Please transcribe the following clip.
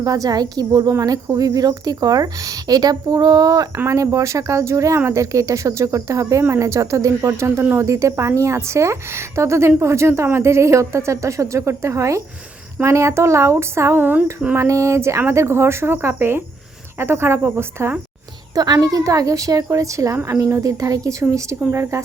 বাজায়, কি বলবো, মানে খুবই বিরক্তিকর। এটা পুরো মানে বর্ষাকাল জুড়ে আমাদেরকে এটা সহ্য করতে হবে। মানে যতদিন পর্যন্ত নদীতে পানি আছে ততদিন পর্যন্ত আমাদের এই অত্যাচারটা সহ্য করতে হয়। মানে এত লাউড সাউন্ড, মানে যে আমাদের ঘর সহ কাঁপে, এত খারাপ অবস্থা। তো আমি কিন্তু আগেও শেয়ার করেছিলাম, আমি নদীর ধারে কিছু মিষ্টি কুমড়ার গাছ।